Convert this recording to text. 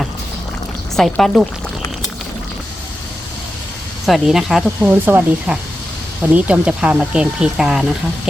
ใส่ปลาดุก สวัสดีนะคะ ทุกคนสวัสดีค่ะ วันนี้จอมจะพามาแกงเพกานะคะ